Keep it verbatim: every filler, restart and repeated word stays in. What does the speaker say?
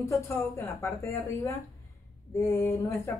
Talk en la parte de arriba de nuestra.